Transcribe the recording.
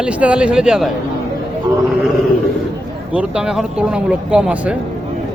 43 43 হলে দেওয়া যায়। গরুর দাম এখনো তুলনামূলক কম আছে।